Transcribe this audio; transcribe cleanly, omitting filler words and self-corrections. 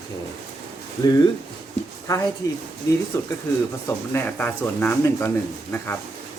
เค หรือ ถ้าให้ที่ดีที่สุดก็คือผสมในอัตราส่วนน้ำ1ต่อ1นะครับ